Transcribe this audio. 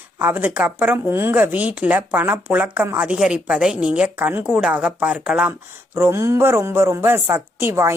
அதுக்கப்புறம் உங்கள் வீட்டில் பணப்புழக்கம் அதிகரிப்பதை நீங்கள் கண்கூடாக பார்க்கலாம். ரொம்ப ரொம்ப ரொம்ப சக்தி வாய்ந்த.